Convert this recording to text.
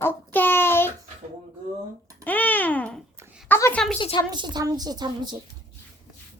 오케이. 소금도. 응. 아빠 잠시 잠시 잠시 잠시.